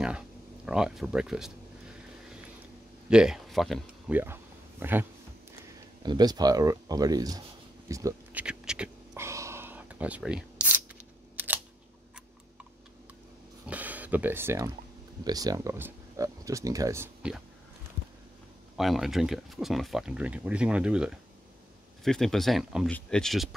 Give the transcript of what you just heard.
Right, for breakfast. Yeah, fucking, we are. Okay? And the best part of it is the... Oh, guys, ready? The best sound. Best sound, guys. Just in case. Here. I am going to drink it. Of course I'm going to fucking drink it. What do you think I'm going to do with it? 15%. It's just